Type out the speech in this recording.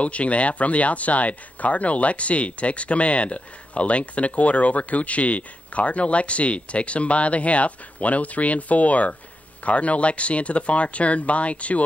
Approaching the half from the outside. Cardinal Lexi takes command. A length and a quarter over Couchie. Cardinal Lexi takes him by the half, 103 and 4. Cardinal Lexi into the far turn by 2.